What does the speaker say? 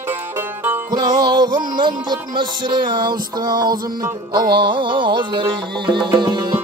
Kulağımdan gitmez shirin ustozimning ovozlari.